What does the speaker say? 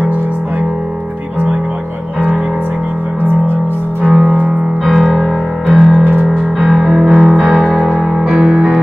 Just like the People's Mic of Occupy Wall Street. You can sing both of those if you want.